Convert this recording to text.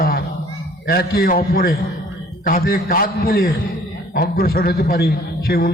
একে অপরে কাঁধে কাঁধ মিলিয়ে অগ্রসর হতে পারি, সে।